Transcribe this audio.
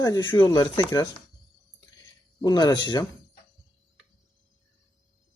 Sadece şu yolları tekrar bunları açacağım.